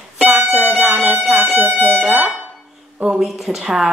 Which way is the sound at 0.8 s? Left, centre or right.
Right.